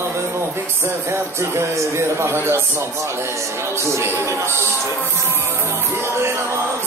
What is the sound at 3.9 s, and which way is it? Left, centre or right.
Speech, right.